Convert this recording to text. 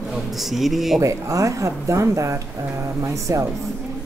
Of the city? Okay, I have done that myself.